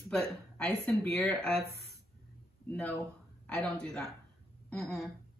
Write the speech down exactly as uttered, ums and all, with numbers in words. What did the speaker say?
But ice and beer, that's, no, I don't do that. Mm-mm.